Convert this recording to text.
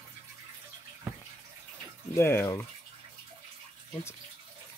Damn. What's...